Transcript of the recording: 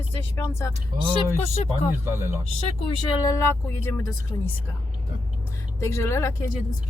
Jesteś śpiąca. Oj, Szybko, szybko. Spanie jest dla lelaku. Szykuj się, lelaku, jedziemy do schroniska. Tak. Także lelak jedzie do schroniska.